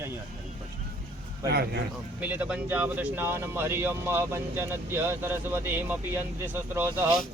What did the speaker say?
મિલિત પંચામૃત સ્નાનમ. Hari ઓમ. પંચનદ્ય સરસ્વતીમપि યંત્રિ શસ્ત્રોસઃ.